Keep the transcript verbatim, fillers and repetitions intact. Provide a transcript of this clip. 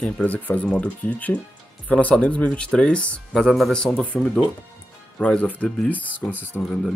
É a empresa que faz o Model Kit. Foi lançado em dois mil e vinte e três, baseado na versão do filme do Rise of the Beasts, como vocês estão vendo ali.